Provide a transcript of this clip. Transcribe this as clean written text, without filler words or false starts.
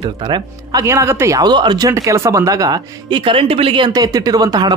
ಇರ್ತಾರೆ. ಹಾಗೆ ಏನಾಗುತ್ತೆ, ಯಾವುದೋ ಅರ್ಜೆಂಟ್ ಕೆಲಸ ಬಂದಾಗ ಈ ಕರೆಂಟ್ ಬಿಲ್ಗೆ ಅಂತ ಎತ್ತಿಟ್ಟಿರುವಂತಹ ಹಣ.